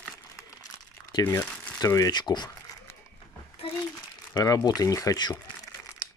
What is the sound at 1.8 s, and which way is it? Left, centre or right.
Speech, left.